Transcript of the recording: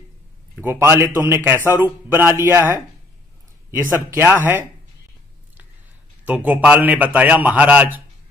गोपाल, ये तुमने कैसा रूप बना लिया है, ये सब क्या है? तो गोपाल ने बताया, महाराज,